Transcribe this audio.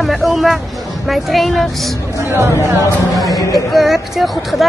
Mijn oma, mijn trainers. Ik heb het heel goed gedaan.